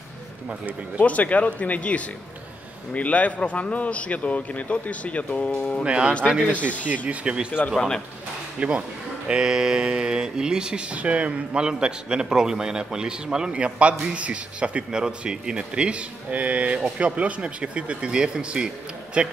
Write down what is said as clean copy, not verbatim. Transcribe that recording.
Τι μας λέει η φίλη Δέσποινα; Πώς τσεκάρω την εγγύηση; Μιλάει προφανώς για το κινητό της ή για το υπολογιστή Ναι, αν είναι σε της ισχύ εγγύηση συσκευής της κτλ. προφανώς. Ναι. Λοιπόν, οι λύσεις, μάλλον εντάξει, δεν είναι πρόβλημα για να έχουμε λύσεις, μάλλον οι απαντήσεις σε αυτή την ερώτηση είναι τρεις. Ο πιο απλός είναι να επισκεφτείτε τη διεύθυνση.